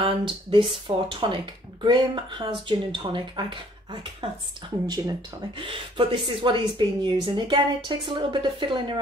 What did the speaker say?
And this for tonic. Graham has gin and tonic. I can't stand gin and tonic, but this is what he's been using. Again, it takes a little bit of fiddling around.